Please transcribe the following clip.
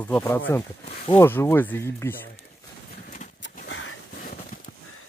2%. О, живой, заебись.